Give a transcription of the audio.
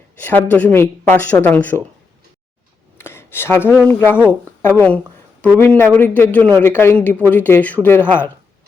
7.5%। সাধারণ গ্রাহক এবং প্রবীণ নাগরিকদের জন্য রেকারিং ডিপোজিটের সুদের হার।